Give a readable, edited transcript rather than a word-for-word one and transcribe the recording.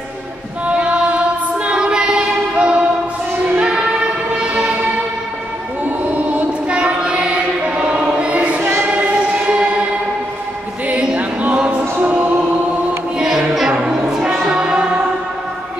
Mocną ręką trzymaj mnie, łódka nie kołysze się, gdy na morzu wielka burza.